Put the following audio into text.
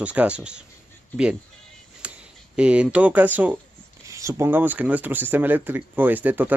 Casos. Bien, en todo caso, supongamos que nuestro sistema eléctrico esté totalmente